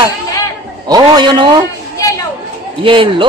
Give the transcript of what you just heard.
Oh, yun oh. Yellow. Yellow.